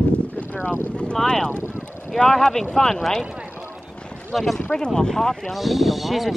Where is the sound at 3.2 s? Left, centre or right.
Centre.